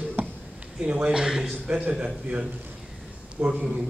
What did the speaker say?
In a way, maybe it's better that we are working in